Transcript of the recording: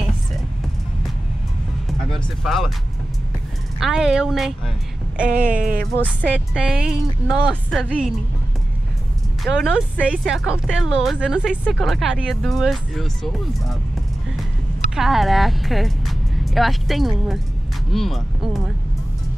Agora você fala? Ah, eu, né? É. Você tem... Nossa, Vini. Eu não sei se é cauteloso. Eu não sei se você colocaria duas. Eu sou ousado. Caraca. Eu acho que tem uma. Uma? Uma.